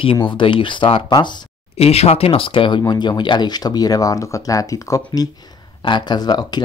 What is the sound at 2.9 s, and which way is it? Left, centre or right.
Speech, left.